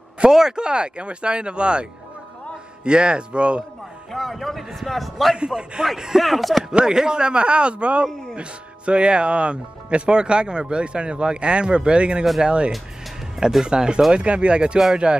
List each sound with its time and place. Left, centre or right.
0.3 s speech: centre
4.1 s a man's voice: centre
5.4 s speech: right
6.2 s a man's voice: centre
6.9 s speech: centre